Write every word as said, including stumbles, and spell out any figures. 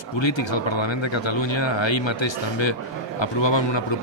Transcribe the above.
Polítics del Parlament de Catalunya ahir mateix també aprovaven una proposta.